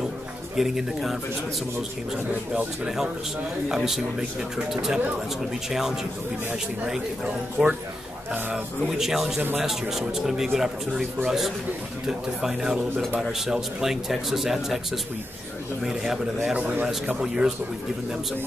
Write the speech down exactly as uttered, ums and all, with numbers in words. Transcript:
Getting into conference with some of those games under our belt is gonna help us. Obviously, we're making a trip to Temple. That's gonna be challenging. They'll be nationally ranked in their own court. Uh, but we challenged them last year, so it's gonna be a good opportunity for us to, to find out a little bit about ourselves. Playing Texas at Texas, we have made a habit of that over the last couple of years, but we've given them some